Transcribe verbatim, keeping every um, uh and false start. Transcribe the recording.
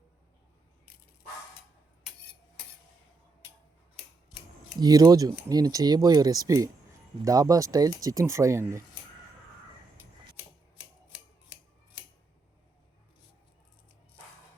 ఈరోజు నేను చేయబోయే recipe dhaba style chicken fry అండి.